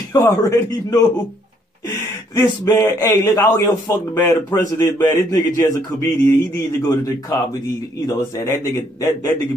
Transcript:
You already know. This man, hey, look, I don't give a fuck the man, the president, man. This nigga just a comedian. He needs to go to the comedy, you know what I'm saying? That nigga.